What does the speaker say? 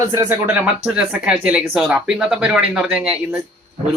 രസക്കൂട്ടിന്റെ മറ്റൊരു രസക്കാഴ്ചയിലേക്ക് സ്വാഗതം. അപ്പൊ ഇന്നത്തെ പരിപാടി എന്ന് പറഞ്ഞു കഴിഞ്ഞാൽ ഇന്ന് ഒരു